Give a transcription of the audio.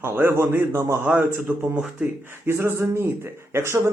Але вони намагаються допомогти. І зрозумійте, якщо ви